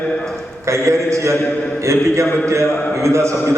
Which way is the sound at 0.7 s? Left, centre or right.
Right.